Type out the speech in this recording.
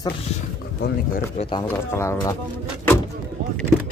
Polni ko'rib o'tamiz orqalari bilan.